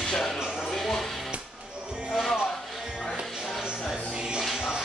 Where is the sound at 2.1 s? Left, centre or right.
Centre.